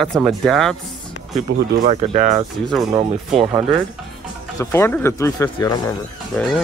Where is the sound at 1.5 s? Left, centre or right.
Right.